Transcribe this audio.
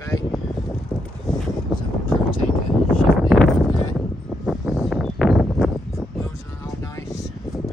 Bay. Some ProTaper shift lever on there. Front wheels are nice.